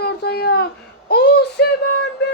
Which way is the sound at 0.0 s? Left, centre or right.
Left.